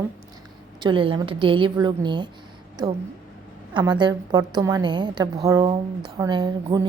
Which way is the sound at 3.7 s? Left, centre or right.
Centre.